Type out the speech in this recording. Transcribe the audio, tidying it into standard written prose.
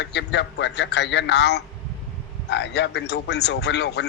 เจ็บอย่าปวด อย่าไข้อย่าหนาว อย่าเป็นทุกข์เป็นโศกเป็นโรคเป็น